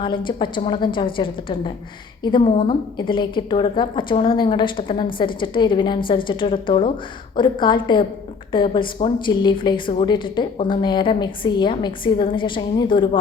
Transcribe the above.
4-5 പച്ചമുളകും ചതച്ചെടുത്തിട്ടുണ്ട്. ഇത് മൂന്നും ഇതിലേക്ക് ഇട്ട് കൊടുക്കുക. പച്ചമുളക് നിങ്ങളുടെ ഇഷ്ടത്തിനനുസരിച്ചിട്ട് എരിവിനനുസരിച്ചിട്ട് എടുത്തോളൂ. ഒരു 1/4 table spoon chilli flakes കൂടി ഇട്ടിട്ട് ഒന്ന് നേരെ മിക്സ് ചെയ്യുക. മിക്സ് ചെയ്തതിന് ശേഷം ഇനി ഇതൊരു